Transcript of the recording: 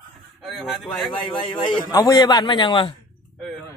ไวไวไวไว เอาผู้ใหญ่บ้านมายังวะ เออ